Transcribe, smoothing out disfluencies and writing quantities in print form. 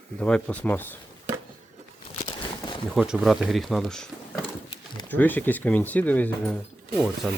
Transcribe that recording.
Давай пластмасу. Не хочу брати гріх на душу. Чуєш, якісь камінці, дивись, бля. О, це.